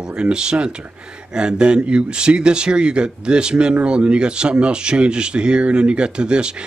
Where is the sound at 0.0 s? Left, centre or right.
Centre.